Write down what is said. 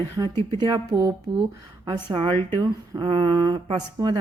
తిప్పితే ఆ పోపు, ఆ సాల్ట్, పసుపు.